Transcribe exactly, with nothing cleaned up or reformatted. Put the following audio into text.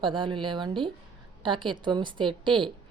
పదాలు లేవండి. టాకి ఎత్వమిస్తే టే.